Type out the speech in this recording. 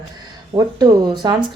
ಒಟ್ಟು.